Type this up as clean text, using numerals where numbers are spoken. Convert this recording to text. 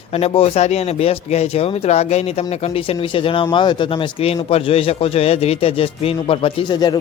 અને બહુ સારી અને બેસ્ટ ગાય છે. હવે મિત્રો, આ ગાયની તમને કન્ડિશન વિશે જણાવવામાં આવે તો તમે સ્ક્રીન ઉપર જોઈ શકો છો એ જ રીતે જે સ્ક્રીન ઉપર 25,000.